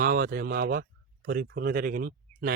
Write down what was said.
मावा, तर मावा परिपूर्ण त्या ठिकाणी. नाही.